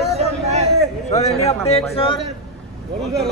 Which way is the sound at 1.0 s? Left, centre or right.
Left.